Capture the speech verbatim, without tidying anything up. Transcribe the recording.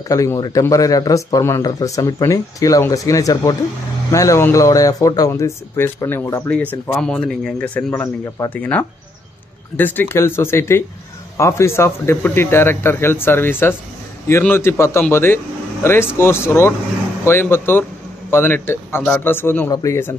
தற்காலிக முகவரி, temporary address, permanent address submit பண்ணி, கீழே உங்கள் சிக்னேச்சர் போட்டு, மேலே உங்களோட ஃபோட்டோ வந்து பேஸ்ட் பண்ணி, உங்களோட அப்ளிகேஷன் ஃபார்மை வந்து நீங்கள் எங்கே சென்ட் பண்ண நீங்கள் பார்த்தீங்கன்னா, District Health Society, Office of Deputy Director Health Services, இருநூற்றி பத்தொம்பது, race course road, Coimbatore பதினெட்டு. அந்த அட்ரஸ் வந்து உங்கள் அப்ளிகேஷன்.